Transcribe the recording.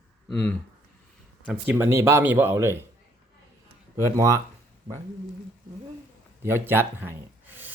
น้ำจิ้มอันนี้บ้ามีบ่เอาเลย เปิดหม้อ เดี๋ยวจัดให้